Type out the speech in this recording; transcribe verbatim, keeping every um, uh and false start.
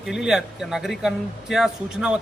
केलेली आहेत त्या नागरिकांच्या सूचना.